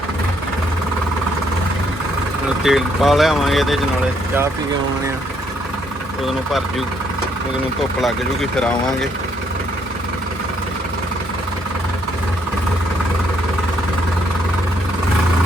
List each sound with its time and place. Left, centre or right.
2.6 s speech: centre
8.0 s speech: centre